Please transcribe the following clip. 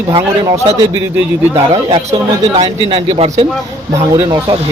ভাঙড়ে নওশাদের বিরুদ্ধে যদি দাঁড়ায়, 100-র মধ্যে 90% ভাঙড়ে নওশাদ।